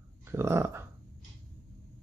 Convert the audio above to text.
Look at that.